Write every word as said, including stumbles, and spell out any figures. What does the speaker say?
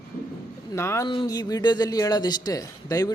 ನಾನು ಈ ವಿಡಿಯೋದಲ್ಲಿ ಹೇಳೋದಿಷ್ಟೇ, ದಯವಿಟ್ಟು.